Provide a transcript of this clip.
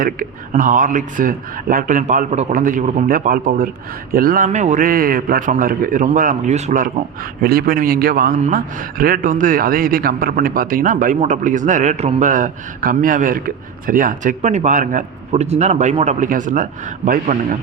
இருக்குது. ஆனால் Horlicks, Lactogen பால் powder, குழந்தைக்கு கொடுக்க முடியாது பால் பவுடர் எல்லாமே ஒரே பிளாட்ஃபார்மில் இருக்குது. ரொம்ப நமக்கு யூஸ்ஃபுல்லாக இருக்கும். வெளியே போய் நீங்கள் எங்கேயோ வாங்கணும்னா ரேட் வந்து அதையும் இதையும் கம்பேர் பண்ணி பார்த்தீங்கன்னா பைமோட் அப்ளிகேஷன் தான் ரேட் ரொம்ப கம்மியாகவே இருக்குது. சரியா? செக் பண்ணி பாருங்கள். பிடிச்சிருந்தா நான் பைமோட் அப்ளிகேஷனில் பை பண்ணுங்கள்.